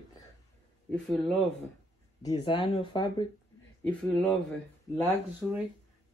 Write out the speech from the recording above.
If you love designer fabric, if you love luxury.